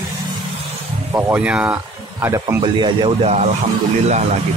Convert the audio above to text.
Pokoknya ada pembeli aja udah alhamdulillah lagi.